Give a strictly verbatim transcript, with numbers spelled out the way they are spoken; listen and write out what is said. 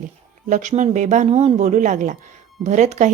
लक्ष्मण बेभान होऊन बोलू लागला, भरत काही.